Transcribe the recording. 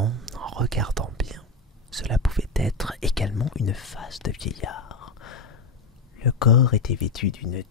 En regardant bien, cela pouvait être également une face de vieillard. Le corps était vêtu d'une